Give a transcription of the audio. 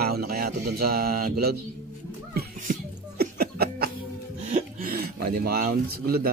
Na kaya ito doon sa gulod. Pwede makaon sa gulod.